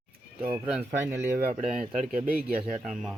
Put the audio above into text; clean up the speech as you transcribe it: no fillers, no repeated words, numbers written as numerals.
તો friends, finally હવે આપણે અહીં તડકે બેસી ગયા છે અટાણમાં.